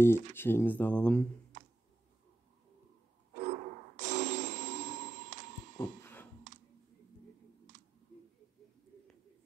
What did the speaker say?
Şeyimizi de alalım. Hop.